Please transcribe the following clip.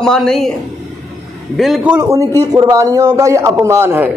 अपमान नहीं है? बिल्कुल उनकी कुर्बानियों का ये अपमान है।